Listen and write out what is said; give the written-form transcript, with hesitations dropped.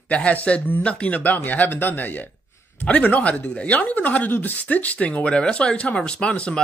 that has said nothing about me. I haven't done that yet. I don't even know how to do that. Y'all don't even know how to do the stitch thing or whatever. That's why every time I respond to somebody,